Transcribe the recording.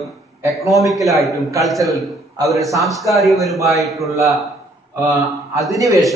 എക്കണോമിക്കലായിട്ടും cultural, അവരുടെ സാംസ്കാരികപരമായിട്ടുള്ള അധിനിവേശം.